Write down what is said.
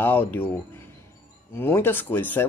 Áudio, muitas coisas.